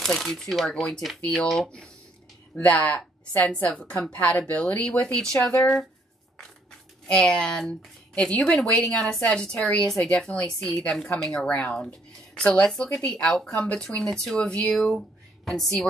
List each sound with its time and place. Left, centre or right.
0.0 s speech: centre
2.5 s speech: centre
7.1 s speech: centre